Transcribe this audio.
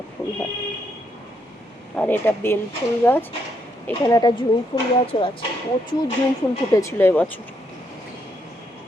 ফুল হয়। আর এটা বেল ফুল গাছ, এখানে একটা জুঁই ফুল গাছও আছে, প্রচুর জুঁই ফুল ফুটেছিল এবছর।